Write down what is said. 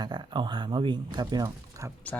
ก็เอาหามาวิ่งครับพี่น้องครับ